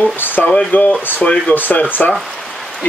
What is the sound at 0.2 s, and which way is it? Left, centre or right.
Speech, left.